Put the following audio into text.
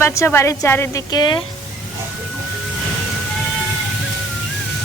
পাচ্ছ বাড়ির চারিদিকে।